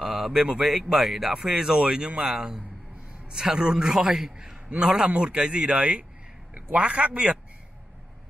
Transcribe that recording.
BMW X7 đã phê rồi, nhưng mà sang Rolls Royce nó là một cái gì đấy quá khác biệt.